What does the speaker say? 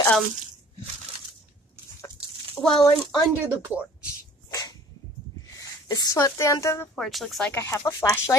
While I'm under the porch. This is what the under the porch looks like. I have a flashlight.